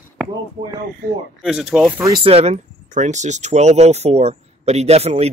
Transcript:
12.04. There's a 12.37. Prince is 12.04, but he definitely